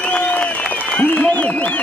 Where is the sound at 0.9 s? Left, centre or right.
Left.